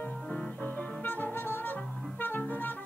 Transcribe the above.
(no speech)